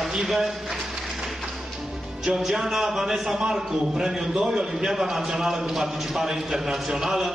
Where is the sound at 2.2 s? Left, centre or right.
Centre.